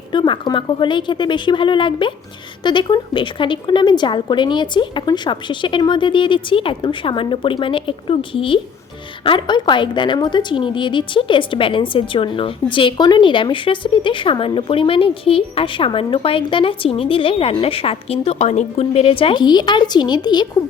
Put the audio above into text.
একটু মাখো মাখো হলেই খেতে বেশি ভালো লাগবে। তো দেখুন, বেশ খানিকক্ষণ আমি জাল করে নিয়েছি। এখন সবশেষে এর মধ্যে দিয়ে দিচ্ছি একদম সামান্য পরিমাণে একটু ঘি আর ওই কয়েক দানা মতো চিনি দিয়ে দিচ্ছি টেস্ট ব্যালেন্সের জন্য। যে কোনো নিরামিষ রেসিপিতে সামান্য পরিমাণে ঘি আর সামান্য কয়েক দানা চিনি দিলে রান্নার স্বাদ কিন্তু অনেক গুণ বেড়ে যায়। ঘি আর চিনি দিয়ে খুব